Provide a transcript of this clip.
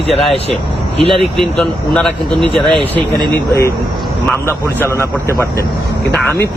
নিজেরা এসে, Hillary Clinton উনারা কিন্তু নিজেরা এসে এখানে মামলা পরিচালনা করতে পারতেন, কিন্তু আমি।